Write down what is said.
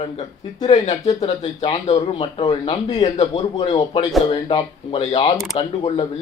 சித்திரை நட்சத்திரத்தை சார்ந்தவர்கள் மற்றவர்களை நம்பி எந்த பொறுப்புகளையும் ஒப்படைக்க வேண்டாம். உங்களை யாரும் கண்டுகொள்ளவில்லை.